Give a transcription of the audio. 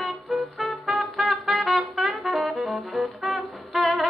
(no speech)